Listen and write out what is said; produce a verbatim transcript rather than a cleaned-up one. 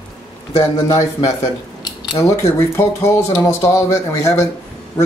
than the knife method. Now look here, we've poked holes in almost all of it and we haven't